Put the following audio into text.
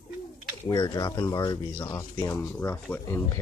We are dropping Barbies off the rough in.